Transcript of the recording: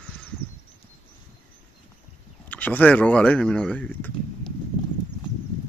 Se hace de rogar, ¿eh? Mira, ¿veis?